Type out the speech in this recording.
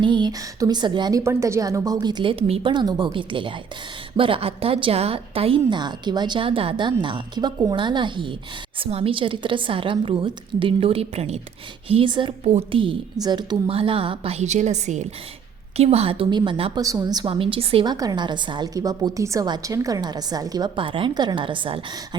आणि तुम्ही सगळ्यांनी पण त्याचे अनुभव घेतलेत, मी पण अनुभव घेतलेले आहेत. बरं, आता ज्या ताईंना किंवा ज्या दादांना किंवा कोणालाही स्वामी चरित्र सारामृत दिंडोरी प्रणीत ही जर पोथी जर तुम्हाला पाहिजेल असेल किंवा तुम्ही मनापासून स्वामींची सेवा करणार असाल किंवा पोथीचं वाचन करणार असाल किंवा पारायण करणार असाल.